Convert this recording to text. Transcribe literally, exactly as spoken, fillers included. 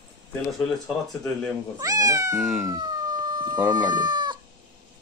তেল শরীরে ছড়াচ্ছে তো এমন করছে। হুম, গরম লাগে।